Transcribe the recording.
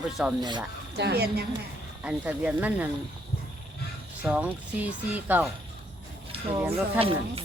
ไปซ่อมนี่ล่ะ ทะเบียนยังแม่ อันทะเบียนมันนั่น2449ทะเบียนรถคันนั้น